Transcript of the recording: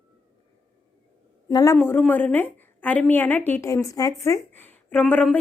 நல்லா மொறு மொறுன்னு அருமையான tea time snacks ரொம்ப ரொம்ப.